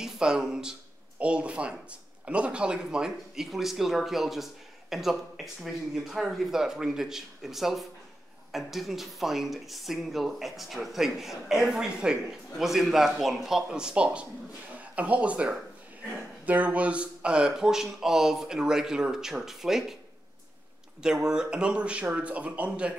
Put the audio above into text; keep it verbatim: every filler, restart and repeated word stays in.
He found all the finds. Another colleague of mine, equally skilled archaeologist, ended up excavating the entirety of that ring ditch himself and didn't find a single extra thing. Everything was in that one pot, spot. And what was there? There was a portion of an irregular chert flake. There were a number of sherds of an undecorated